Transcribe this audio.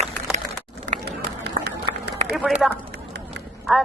இப்படிதான்.